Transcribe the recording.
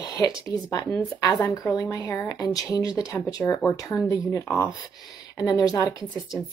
Hit these buttons as I'm curling my hair and change the temperature or turn the unit off. And then there's not a consistency.